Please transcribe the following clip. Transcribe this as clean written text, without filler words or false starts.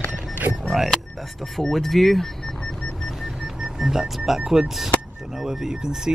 Right, that's the forward view, and that's backwards. Don't know whether you can see.